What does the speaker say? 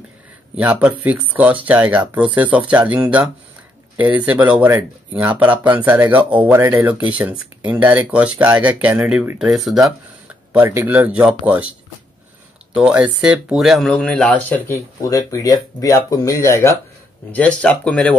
यहाँ पर fix cost आएगा। Process of charging the traceable overhead, यहाँ पर आपका आंसर आएगा overhead allocation. Indirect cost का आएगा can be trace to the particular job cost. तो ऐसे पूरे हम लोग ने लास्ट ईयर की पूरे पीडीएफ भी आपको मिल जाएगा। जस्ट आपको मेरे।